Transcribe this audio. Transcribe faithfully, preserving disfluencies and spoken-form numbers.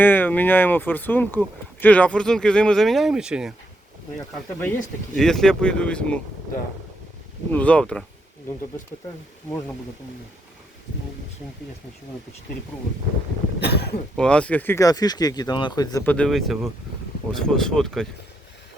Ми міняємо форсунку. Чи ж, а форсунки взаємозаміняємо чи ні? Ну як, а в тебе є такі? Якщо я поїду, візьму. Да. Ну, завтра. Ну то без питань можна буде поміняти. Ну, що інтересно, що воно по чотири проводи. О, а скільки афішки, які там вона хоч подивитися, бо о, сфо- сфоткать.